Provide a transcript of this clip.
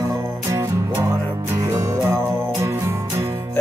Wanna be alone.